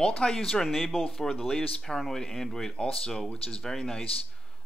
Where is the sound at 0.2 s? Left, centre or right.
Left.